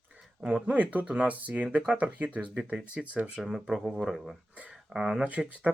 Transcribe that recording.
От, ну і тут у нас є індикатор, вхід USB Type-C, це вже ми проговорили. Значить,